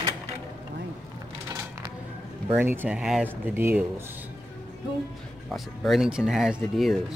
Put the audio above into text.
Burlington has the deals. Who? I said Burlington has the deals.